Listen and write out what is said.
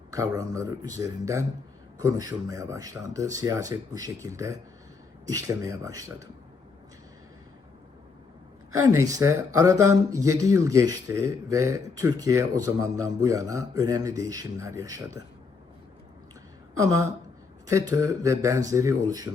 Kavramları üzerinden konuşulmaya başlandı. Siyaset bu şekilde işlemeye başladı. Her neyse, aradan 7 yıl geçti ve Türkiye o zamandan bu yana önemli değişimler yaşadı. Ama FETÖ ve benzeri oluşum.